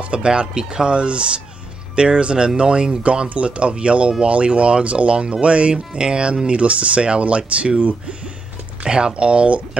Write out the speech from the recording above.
Off the bat because there's an annoying gauntlet of yellow Wollywogs along the way, and needless to say, I would like to have all